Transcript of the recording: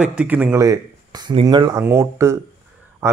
വ്യക്തിക്ക് നിങ്ങൾ അങ്ങോട്ട് ആ